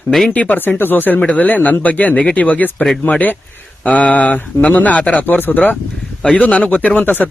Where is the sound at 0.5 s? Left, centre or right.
Left.